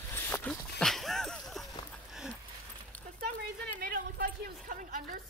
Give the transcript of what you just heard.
For some reason, it made it look like he was coming under.